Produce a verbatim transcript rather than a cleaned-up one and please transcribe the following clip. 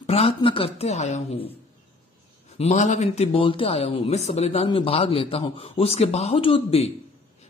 प्रार्थना करते आया हूं, माला विनती बोलते आया हूं, मैं बलिदान में भाग लेता हूं, उसके बावजूद भी।